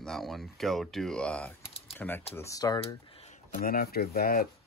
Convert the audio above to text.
That one, go do connect to the starter. And then after that,